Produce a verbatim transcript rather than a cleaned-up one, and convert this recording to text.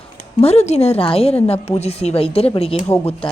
ಮರುದಿನ ರಾಯರನ್ನ ಪೂಜಿಸಿ ವೈದ್ಯರ ಬಳಿಗೆ ಹೋಗುತ್ತಾರೆ.